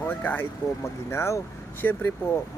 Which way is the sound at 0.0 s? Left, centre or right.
Left.